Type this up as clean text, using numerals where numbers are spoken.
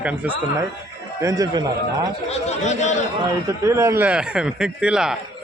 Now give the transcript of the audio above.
కనిపిస్తున్నాయి. ఏం చెప్పినారన్నా? ఇటు తీలేనులే, మీకు తీలా.